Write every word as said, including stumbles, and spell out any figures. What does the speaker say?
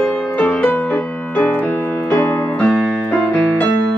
(no speech)